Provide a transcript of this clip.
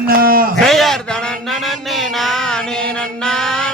செய்யார் தனன்னே நானே நன்னா.